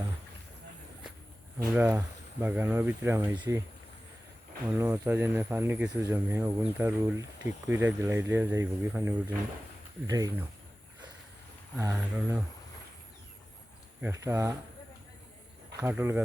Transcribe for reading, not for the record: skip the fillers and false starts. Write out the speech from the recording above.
আমরা বাগানর ভিতরে হামাইছি, অনো ওটা যেনে পানি কিছু জমে, ওগুনতা রুল ঠিক কইরা দিলাইলে যাইবগি পানি উঠে ড্রেইনও। আর অনো একটা কাঠল গাছ।